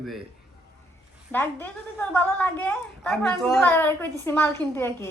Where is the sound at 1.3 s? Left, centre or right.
Centre.